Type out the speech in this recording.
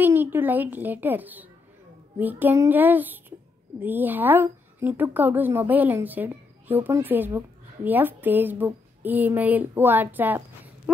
We need to write letters? We can just, we have, and he took out his mobile and said, he opened Facebook. We have Facebook, email, WhatsApp.